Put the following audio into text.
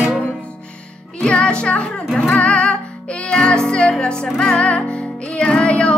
يا شهر البهاء، يا سر السماء، يا.